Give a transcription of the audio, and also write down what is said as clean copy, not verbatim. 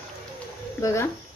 बघा.